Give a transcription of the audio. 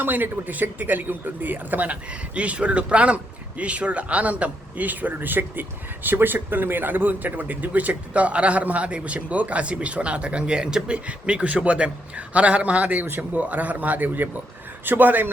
మైనటువంటి శక్తి కలిగి ఉంటుంది. అర్థమైన ఈశ్వరుడు ప్రాణం, ఈశ్వరుడు ఆనందం, ఈశ్వరుడు శక్తి. శివశక్తులను మీరు అనుభవించేటువంటి దివ్యశక్తితో హరహర మహాదేవ శంభో కాశీ విశ్వనాథ గంగే అని చెప్పి మీకు శుభోదయం. హరహర మహాదేవ శంభో, హరహర మహాదేవ శంభో. శుభోదయం.